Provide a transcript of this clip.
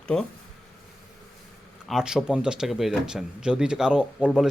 850 টাকা পেয়ে যাচ্ছেন। যদি কারো কোলবালিশ।